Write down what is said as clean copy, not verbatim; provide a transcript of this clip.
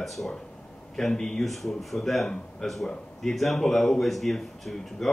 Sort can be useful for them as well. The example I always give to